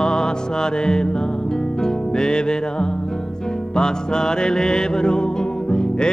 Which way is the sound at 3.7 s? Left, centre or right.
Centre.